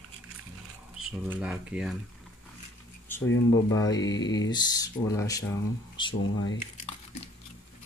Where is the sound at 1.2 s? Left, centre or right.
Centre.